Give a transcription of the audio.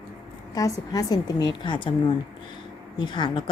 95 เซนติเมตรค่ะจำนวน นี่ค่ะแล้วก็